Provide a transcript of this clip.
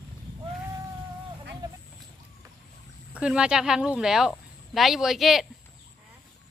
ขึ้นมาจากทางลุ่มแล้ว ได้อยู่บ่ไอ้เกด